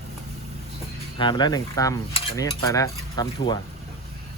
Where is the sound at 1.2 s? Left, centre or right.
Centre.